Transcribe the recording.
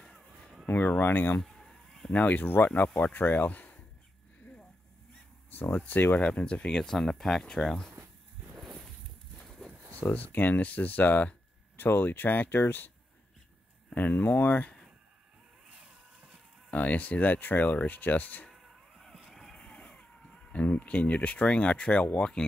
When we were running him. Now he's rutting up our trail. So let's see what happens if he gets on the pack trail. So this, again, this is Totally Tractors and more. Oh, you see that trailer is just... And again, you're destroying our trail walking.